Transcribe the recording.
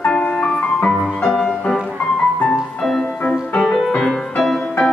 (no speech)